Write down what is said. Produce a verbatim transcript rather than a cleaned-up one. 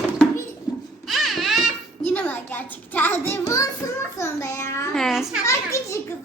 Yine mi gerçek geldi? Bunu ısınmak zorunda ya. He. Bak küçük kız.